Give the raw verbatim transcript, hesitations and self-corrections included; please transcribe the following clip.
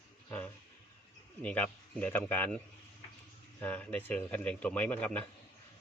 อ่า นี่ครับเดี๋ยวทำการ อ่าได้ซื้อคันเร่งตัวไม้มันครับนะ